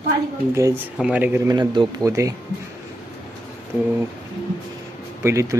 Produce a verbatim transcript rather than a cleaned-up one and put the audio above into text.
Guys, हमारे घर में ना दो पौधे, तो पहले।